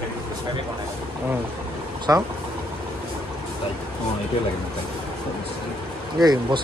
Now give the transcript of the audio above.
চাওঁ। অঁ, এইটোৱে লাগে মোক। এই।